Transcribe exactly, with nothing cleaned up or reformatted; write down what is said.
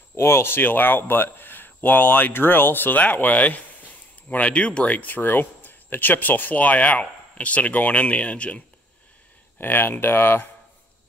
oil seal out, but while I drill, so that way, when I do break through, the chips will fly out instead of going in the engine. And uh,